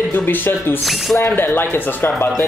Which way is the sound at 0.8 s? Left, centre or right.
Centre.